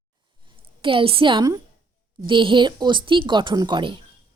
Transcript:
Calcium দেহের অস্থি গঠন করে।